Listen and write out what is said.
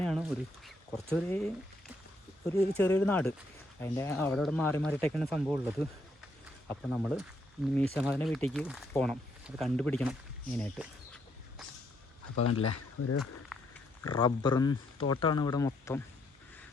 ഒരു കുറച്ചൊരു ചെറിയൊരു നാട്, അതിന്റെ അവിടെ അവിടെ മാറി മാറിയിട്ടൊക്കെയാണ് സംഭവം ഉള്ളത്. അപ്പോൾ നമ്മൾ മീശമാധവന്റെ വീട്ടിലേക്ക് പോകണം, അത് കണ്ടുപിടിക്കണം മെയിനായിട്ട്. അപ്പോൾ കണ്ടില്ലേ, ഒരു റബ്ബറും തോട്ടമാണ് ഇവിടെ മൊത്തം.